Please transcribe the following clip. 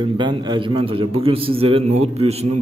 Ben Ercüment Hoca. Bugün sizlere nohut büyüsünün